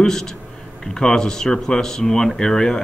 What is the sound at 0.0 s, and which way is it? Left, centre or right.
A man's voice, centre.